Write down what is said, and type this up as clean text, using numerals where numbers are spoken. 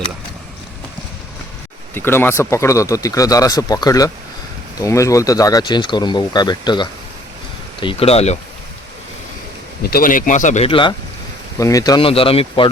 तिकडं मासं पकडत होतो, तिकडं जरासं पकडलं तर उमेश बोलतो जागा चेंज करून बघू काय भेटतं का. तर इकडं आलो, इथं पण एक मासा भेटला. पण मित्रांनो, जरा मी पड.